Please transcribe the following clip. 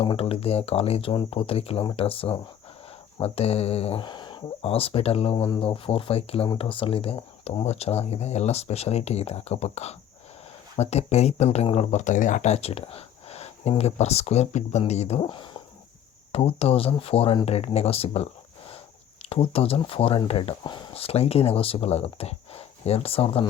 ಕಿಲೋಮೀಟ್ರಲ್ಲಿದೆ. College ಒಂದು 2-3 kilometres ಮತ್ತು hospital ಒಂದು 4-5 ಕಿಲೋಮೀಟರ್ಸಲ್ಲಿದೆ. ತುಂಬ ಚೆನ್ನಾಗಿದೆ, ಎಲ್ಲ ಸ್ಪೆಷಾಲಿಟಿ ಇದೆ ಅಕ್ಕಪಕ್ಕ. ಮತ್ತು peripheral ring road ಬರ್ತಾಯಿದೆ, ಅಟ್ಯಾಚ್ಡ್. ನಿಮಗೆ per square feet ಬಂದು ಇದು 2400 negotiable, 2400 slightly negotiable ಆಗುತ್ತೆ. 2000.